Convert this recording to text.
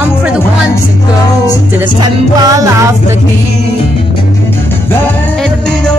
For the one to go to the temple of the king. And